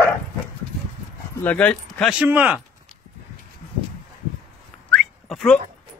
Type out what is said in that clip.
La kaşınma. Afro.